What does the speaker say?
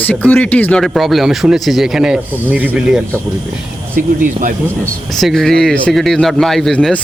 Security is not a problem. আমি শুনেছি যে এখানে খুব নিরিবিলি একটা পরিবেশ। Security is my business. Security is not my business.